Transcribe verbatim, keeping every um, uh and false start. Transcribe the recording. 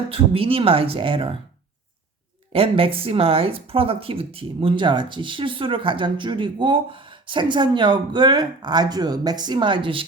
To minimize error and maximize productivity. 뭔지 알았지? 실수를 가장 줄이고 생산력을 아주 maximize.